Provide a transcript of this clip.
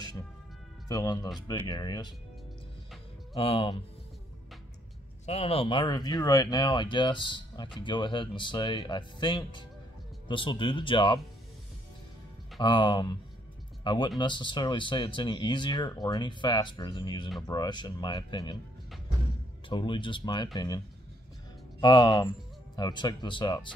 And fill in those big areas. I don't know, my review right now, I guess I could go ahead and say I think this will do the job. I wouldn't necessarily say it's any easier or any faster than using a brush, in my opinion. Totally just my opinion. Oh, check this out. So